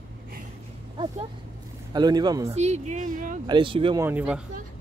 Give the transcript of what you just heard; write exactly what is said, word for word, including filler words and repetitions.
Attends. Allez, on y va maintenant. Allez, suivez-moi, on y va.